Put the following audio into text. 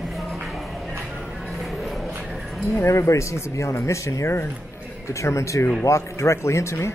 And everybody seems to be on a mission here and determined to walk directly into me.